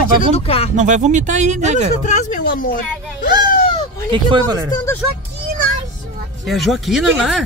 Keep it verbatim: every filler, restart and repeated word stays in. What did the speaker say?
Não vai, do carro. Não vai vomitar aí, né, Gael? Vamos atrás, meu amor. Ah, olha que que foi, Valéria? A Joaquina. É a Joaquina lá.